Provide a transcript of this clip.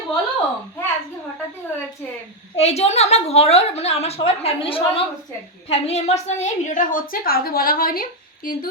বলো। হ্যাঁ, আজকে হঠাৎই হয়েছে। এই জন্য আমরা ঘরের মানে আমরা সবাই ফ্যামিলি সমান করছি আর কি। ফ্যামিলি মেম্বার্সরা নিয়ে ভিডিওটা হচ্ছে, কাউকে বলা হয়নি কিন্তু।